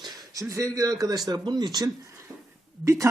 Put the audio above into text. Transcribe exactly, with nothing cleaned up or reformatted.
Şimdi sevgili arkadaşlar, bunun için bir tane